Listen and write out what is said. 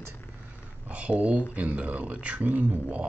A hole in the latrine wall.